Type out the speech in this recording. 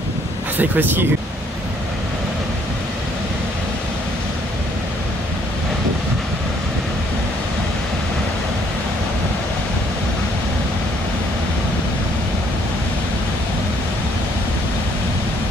I think was huge.